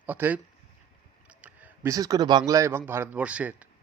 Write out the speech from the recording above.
অতএব বিশেষ করে বাংলা এবং ভারতবর্ষের।